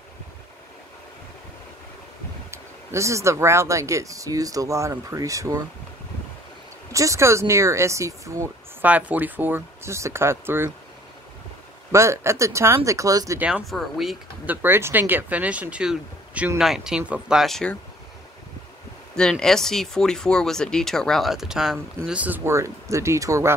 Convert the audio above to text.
This is the route that gets used a lot, I'm pretty sure. It just goes near SC 544, just a cut through. But at the time they closed it down for a week, the bridge didn't get finished until June 19th of last year. Then SC 44 was a detour route at the time, and this is where the detour route